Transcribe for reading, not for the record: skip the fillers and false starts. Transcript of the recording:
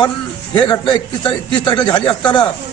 पण हे घटना 31 तारीख 30 तारखेला झाली असताना.